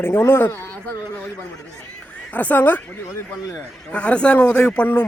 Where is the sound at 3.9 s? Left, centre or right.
Centre.